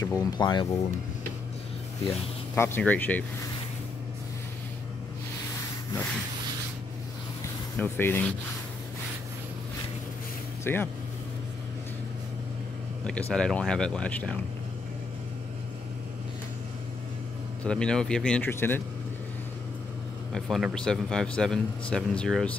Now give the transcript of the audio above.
And pliable, and yeah, top's in great shape. Nothing, no fading. So yeah, like I said, I don't have it latched down. So let me know if you have any interest in it. My phone number is 757-707.